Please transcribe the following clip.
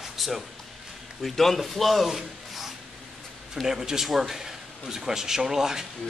So we've done the flow from there, but just work, what was the question, shoulder lock?